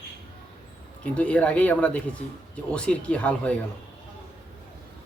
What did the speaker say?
কিন্তু এর আগেই আমরা দেখেছি যে ওসির কী হাল হয়ে গেল।